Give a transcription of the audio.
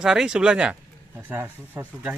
Sari sebelahnya? Sesudah.